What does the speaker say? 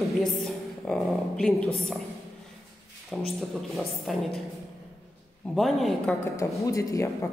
Без плинтуса, потому что тут у нас станет баня, и как это будет, я пока.